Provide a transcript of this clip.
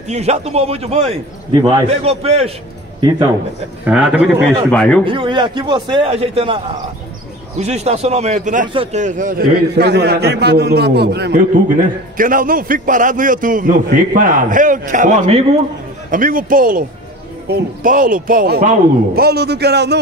Já tomou muito banho? Demais. Pegou peixe? Então, tem muito peixe demais, viu? E aqui você ajeitando os estacionamentos, né? Com certeza. Eu entrei no YouTube, né? Canal Não Fique Parado no YouTube. Não Fique Parado. Com o amigo? Amigo Paulo. Paulo do canal Não